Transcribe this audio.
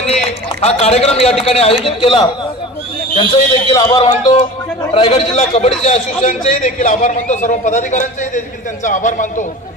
हा कार्यक्रम या ठिकाणी आयोजित केला, त्यांचाही देखील आभार मानतो. रायगड जिल्हा कबड्डी असोसिएशनचेही देखील आभार मानतो. सर्व पदाधिकाऱ्यांचेही देखील त्यांचा आभार मानतो.